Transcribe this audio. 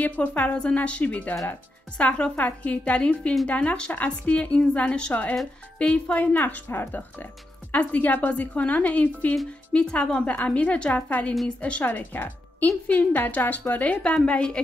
پرفراز و نشیبی دارد. صحرا فتحی در این فیلم در نقش اصلی این زن شاعر به ایفای نقش پرداخته. از دیگر بازیکنان این فیلم می‌توان به امیر جعفری نیز اشاره کرد. این فیلم در جشنواره بمبئی.